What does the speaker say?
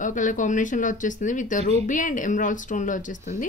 Colour కాంబినేషన్లో వచ్చేస్తుంది with ruby and emerald స్టోన్లో వచ్చేస్తుంది.